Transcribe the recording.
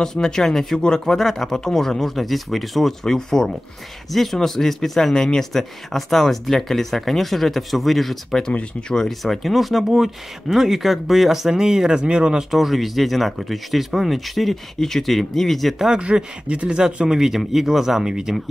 У нас начальная фигура квадрат, а потом уже нужно здесь вырисовывать свою форму. Здесь у нас здесь специальное место осталось для колеса, конечно же, это все вырежется, поэтому здесь ничего рисовать не нужно будет. Ну и как бы остальные размеры у нас тоже везде одинаковые, то есть 4,5 на 4 и 4. И везде также детализацию мы видим, и глаза мы видим,